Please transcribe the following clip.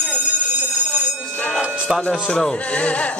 Start that shit over.